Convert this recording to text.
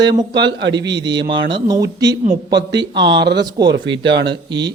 3.75 അടി വീതിയുമാണ്. 136.5 സ്ക്വയർ ഫീറ്റാണ് ഈ